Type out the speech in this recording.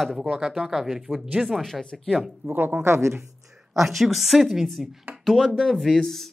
Eu vou colocar até uma caveira aqui, vou desmanchar isso aqui, ó. Vou colocar uma caveira. Artigo 125. Toda vez